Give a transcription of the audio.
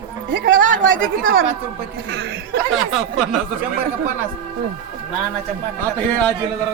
इकडे वागवायचं की तवर. 5 रुपये किती? 100 का 50? नानाच्या पाकिटात. आता हे आजीला जरा.